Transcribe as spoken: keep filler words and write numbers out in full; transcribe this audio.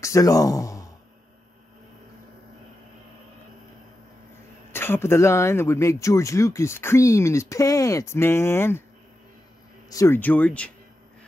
Excellent. Top of the line that would make George Lucas cream in his pants, man. Sorry, George.